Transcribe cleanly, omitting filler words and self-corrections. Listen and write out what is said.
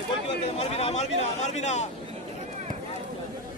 মারবি না, মারবি না, মারবি না।